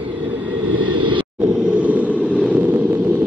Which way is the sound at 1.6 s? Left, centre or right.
Right.